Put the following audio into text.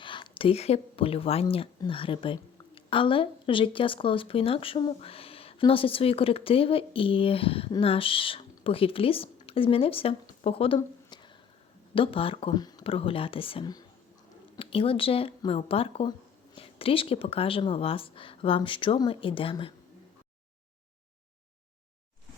Тихе полювання на гриби. Але життя склалось по-інакшому, вносить свої корективи, і наш похід в ліс змінився походом до парку прогулятися. І отже, ми у парку трішки покажемо вам, що ми ідемо.